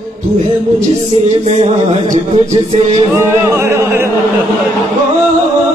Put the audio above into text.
तू है मुझसे मैं आज तुझसे हूँ।